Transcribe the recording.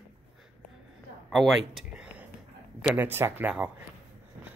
Alright. Gonna check now.